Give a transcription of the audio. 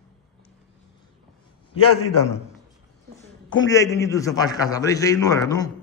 Ia zi, Dana. Cum te-ai gândit tu să faci casa? Vrei să iei noră, nu?